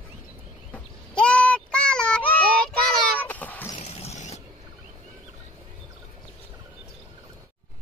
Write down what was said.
Red color, red color.